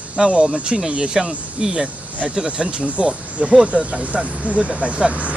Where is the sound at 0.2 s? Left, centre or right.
Centre.